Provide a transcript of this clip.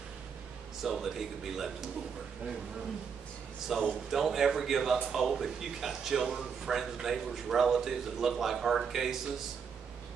so that he could be led to the Lord. Amen. So don't ever give up hope. If you got children, friends, neighbors, relatives that look like hard cases,